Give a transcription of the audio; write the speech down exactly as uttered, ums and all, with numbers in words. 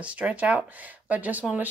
Stretch out, but just want to